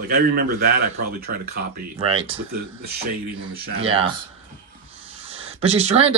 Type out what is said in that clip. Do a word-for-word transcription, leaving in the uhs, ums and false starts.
Like, I remember that I probably try to copy. Right. With the, the shading and the shadows. Yeah. But she's trying to.